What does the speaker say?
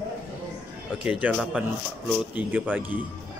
Okey, jam 8.43 pagi.